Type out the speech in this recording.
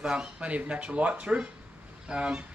Plenty of natural light through.